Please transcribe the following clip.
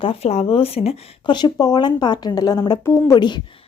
ആ ഫ്ലവേഴ്സിന് കുറച്ച് പോളൻ പാർട്ടുണ്ടല്ലോ, നമ്മുടെ പൂമ്പൊടി.